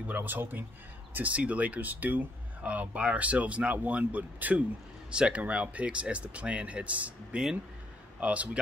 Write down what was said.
What I was hoping to see the Lakers do, buy ourselves not one but two second round picks as the plan had been. So we got